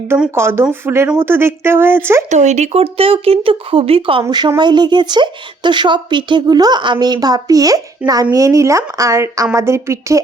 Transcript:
একদম কদম ফুলের মতো দেখতে হয়েছে। তৈরি করতেও কিন্তু খুবই কম সময় লেগেছে। তো সব পিঠেগুলো আমি ভাপিয়ে নামিয়ে নিলাম। আর আমাদের পিঠে।